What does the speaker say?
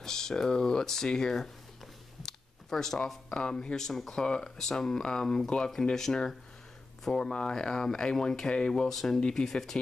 So let's see here. First off, here's some glove conditioner for my A1K Wilson DP15